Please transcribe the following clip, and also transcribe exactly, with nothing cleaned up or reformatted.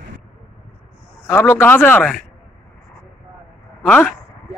आप लोग कहाँ से आ रहे हैं? हाँ।